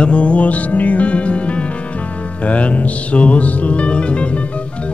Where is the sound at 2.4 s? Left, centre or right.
Left.